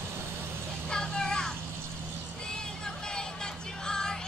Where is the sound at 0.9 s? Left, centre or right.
Centre.